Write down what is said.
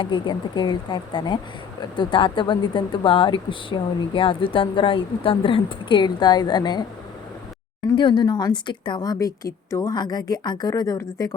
ಹೀಗೆ ಅಂತ ಕೇಳ್ತಾ ಇರ್ತಾನೆ. ಇವತ್ತು ತಾತ ಬಂದಿದ್ದಂತೂ ಭಾರಿ ಖುಷಿ ಅವನಿಗೆ. ಅದು ತಂದ್ರ ಇದು ತಂದ್ರ ಅಂತ ಕೇಳ್ತಾ ಇದ್ದಾನೆ. ನನಗೆ ಒಂದು ನಾನ್ ಸ್ಟಿಕ್ ತವಾ ಬೇಕಿತ್ತು, ಹಾಗಾಗಿ ಅಗರೋದವ್ರದ್ದು.